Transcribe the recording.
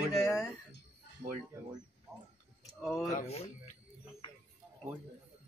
गया है। और।